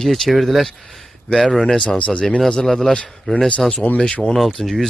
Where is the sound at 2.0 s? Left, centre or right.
Left.